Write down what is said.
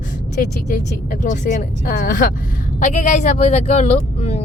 ചേച്ചി ചേച്ചി ക്ലോസ് ചെയ്യാണ്. ഓക്കെ ഗൈസ്, അപ്പോൾ ഇതൊക്കെ ഉള്ളൂ.